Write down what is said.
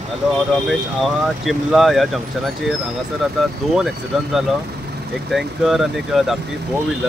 Hello, हांव रमेश. हांव चिमला ह्या जंक्शनाचेर. हांगासर आतां दोन एक्सिडंट जालो, एक टँकर आनी एक धाकटी फोर व्हिलर.